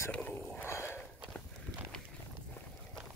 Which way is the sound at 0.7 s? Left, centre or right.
Left.